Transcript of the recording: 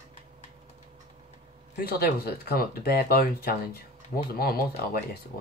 Whose idea was it to come up with the bare bones challenge? It wasn't mine, was it? Oh wait, yes it was.